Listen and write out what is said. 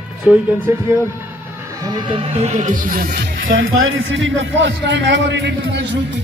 So he can sit here and he can take a decision. So umpire is sitting the first time ever in international.